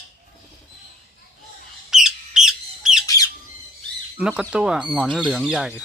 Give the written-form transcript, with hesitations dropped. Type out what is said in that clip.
นกกระตั้วหงอนเหลืองใหญ่